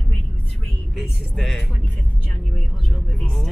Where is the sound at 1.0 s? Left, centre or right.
Centre.